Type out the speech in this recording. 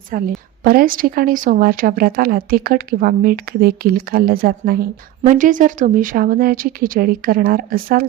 चालेल. बऱ्याच ठिकाणी सोमवारच्या व्रताला तिखट किंवा मीठ देखील खाल्लं जात नाही. म्हणजे जर तुम्ही साबुदाण्याची खिचडी करणार असाल.